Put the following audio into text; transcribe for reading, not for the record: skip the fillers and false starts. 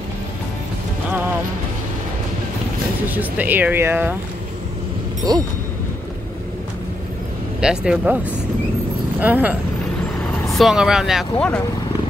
This is just the area. Ooh, that's their bus. Swung around that corner.